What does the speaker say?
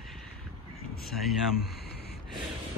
It's a